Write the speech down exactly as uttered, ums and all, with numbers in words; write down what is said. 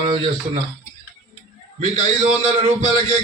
మనవి చేస్తున్నా. మీకు ఐదు వందల రూపాయలకే.